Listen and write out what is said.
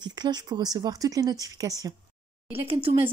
Petite cloche pour recevoir toutes les notifications. إلا كنتو.